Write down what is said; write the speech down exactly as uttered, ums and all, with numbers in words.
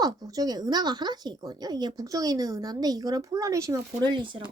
북쪽에 은하가 하나씩 있거든요. 이게 북쪽에 있는 은하인데 이거를 폴라리스와 보레알리스라고.